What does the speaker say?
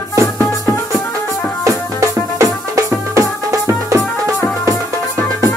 (no speech)